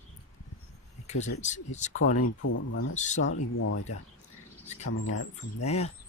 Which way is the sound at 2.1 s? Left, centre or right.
Left.